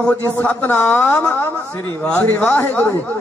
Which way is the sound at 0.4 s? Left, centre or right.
Centre.